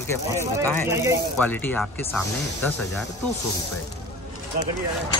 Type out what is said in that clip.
के अप्रॉक्स बिका है। क्वालिटी आपके सामने है, 10,200 रुपये।